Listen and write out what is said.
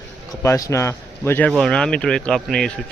કપાસના બજાર ભાવના. આ મિત્રો, એક આપને.